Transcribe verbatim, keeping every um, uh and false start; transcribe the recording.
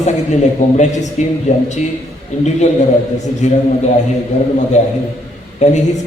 सांगितलेली आहे कोंबड्याची स्कीम. ज्यांची इंडिव्हिज्युअल घरं आहेत, जसं झिरंगमध्ये आहे, गरडमध्ये आहे, त्यांनी ही.